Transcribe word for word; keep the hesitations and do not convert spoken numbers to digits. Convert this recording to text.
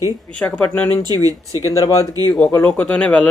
విశాఖపట్నం నుంచి సికింద్రాబాద్కి ఒక లోకోతోనే వెళ్ళ.